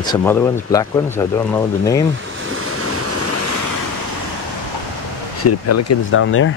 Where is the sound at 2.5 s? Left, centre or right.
Right.